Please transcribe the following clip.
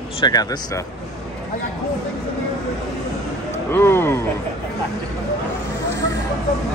Check out this stuff. I got cool things in there. Ooh.